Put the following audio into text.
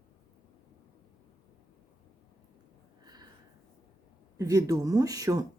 Відомо, що